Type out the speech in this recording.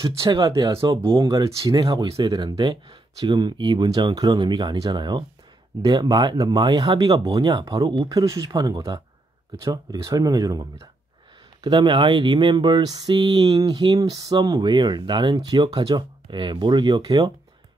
주체가 되어서 무언가를 진행하고 있어야 되는데 지금 이 문장은 그런 의미가 아니잖아요. My hobby가 뭐냐? 바로 우표를 수집하는 거다. 그쵸? 이렇게 설명해 주는 겁니다. 그 다음에 I remember seeing him somewhere. 나는 기억하죠? 예, 뭐를 기억해요?